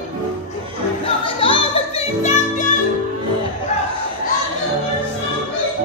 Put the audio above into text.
Knowing all the things I've done, and the shall be.